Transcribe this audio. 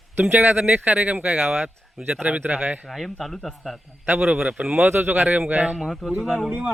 तुमच्याकडे आता नेक्स्ट कार्यक्रम काय गावात? जत्रा बित्रा काय? कायम चालूच असतात. त्या बरोबर आहे, पण महत्वाचा कार्यक्रम काय? महत्वाचं.